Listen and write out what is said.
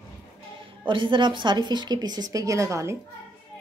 और इसी तरह आप सारी फ़िश के पीसेस पे ये लगा लें।